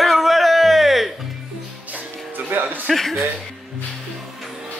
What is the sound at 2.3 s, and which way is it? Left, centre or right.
Music, right.